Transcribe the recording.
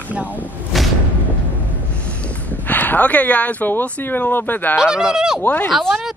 No. Okay guys, well we'll see you in a little bit then. Oh, no, no, no, no. What? I wanted to